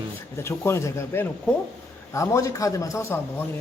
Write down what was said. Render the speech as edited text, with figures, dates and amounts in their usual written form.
일단 조커는 제가 빼놓고 나머지 카드만 써서 한번 확인해.